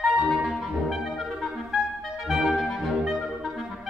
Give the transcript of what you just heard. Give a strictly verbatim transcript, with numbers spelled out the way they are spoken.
(no speech)